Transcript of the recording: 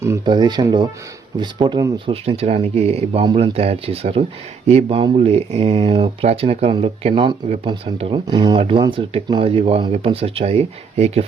ప్రదేశంలో విస్ఫోటనం సృష్టించడానికి ఈ బాంబులను తయారు చేశారు. ఈ బాంబులు ప్రాచీన కాలంలో కెనాన్ వెపన్స్ అంటారు. Advanced technology weapons వచ్చాయి. AK.